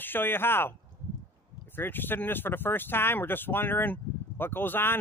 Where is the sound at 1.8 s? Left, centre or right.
Left.